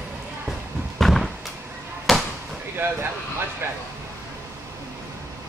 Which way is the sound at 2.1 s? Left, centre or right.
Centre.